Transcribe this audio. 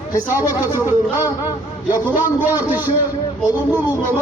Hesaba katıldığında yapılan bu artışı olumlu bulmamız.